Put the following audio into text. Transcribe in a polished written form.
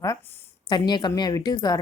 தண்ணியை கம்மியாக விட்டு.